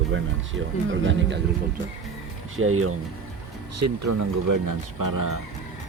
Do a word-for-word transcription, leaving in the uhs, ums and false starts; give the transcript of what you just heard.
Governance, yung organic agriculture. Siya yung sentro ng governance para.